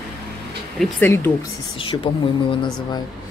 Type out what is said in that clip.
Рипсалидопсис еще, по-моему, его называют.